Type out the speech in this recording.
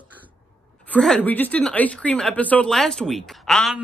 Fred, we just did an ice cream episode last week.